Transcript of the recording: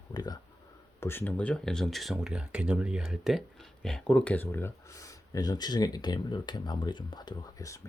우리가 볼 수 있는 거죠. 연성취성 우리가 개념을 이해할 때, 예, 그렇게 해서 우리가 연성취성의 개념을 이렇게 마무리 좀 하도록 하겠습니다.